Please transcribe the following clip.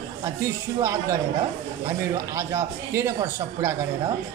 त्यो सुरुवात गरेर हामीहरू आज 13 वर्ष पुरा गरेर।